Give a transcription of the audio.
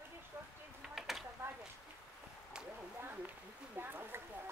Защото те зимата са вадят. Никой не знам.